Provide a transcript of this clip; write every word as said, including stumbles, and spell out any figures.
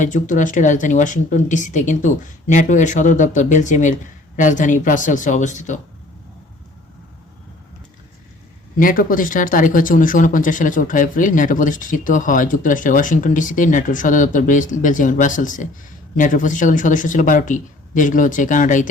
যুক্তরাষ্ট্রের রাজধানী ওয়াশিংটন ডিসিতে, কিন্তু ন্যাটো এর সদর দপ্তর বেলজিয়ামের রাজধানী ব্রাসেলসে অবস্থিত। ন্যাটো প্রতিষ্ঠার তারিখ হচ্ছে উনিশশো উনপঞ্চাশ সালের চৌঠা এপ্রিল। ন্যাটো প্রতিষ্ঠিত হয় যুক্তরাষ্ট্রের ওয়াশিংটন ডিসিতে, ন্যাটোর সদর দপ্তর বেলজিয়ামের ব্রাসেলসে। ন্যাটোর প্রতিষ্ঠাকালীন সদস্য ছিল বারোটি। দেশগুলো হচ্ছে কানাডা, ইতালি।